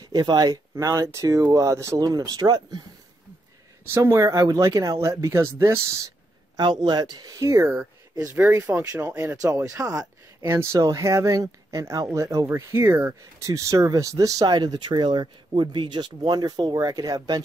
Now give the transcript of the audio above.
If I mount it to this aluminum strut, somewhere I would like an outlet, because this outlet here is very functional and it's always hot. And so having an outlet over here to service this side of the trailer would be just wonderful, where I could have bench.